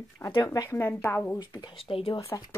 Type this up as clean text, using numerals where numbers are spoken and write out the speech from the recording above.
I don't recommend barrels because they do affect